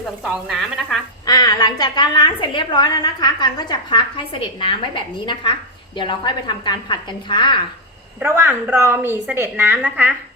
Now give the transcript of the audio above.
สองน้ำนะคะ หลังจากการล้างเสร็จเรียบร้อยแล้วนะคะ การก็จะพักให้เสด็จน้ำไว้แบบนี้นะคะ เดี๋ยวเราค่อยไปทำการผัดกันค่ะ ระหว่างรอหมี่เสด็จน้ำนะคะ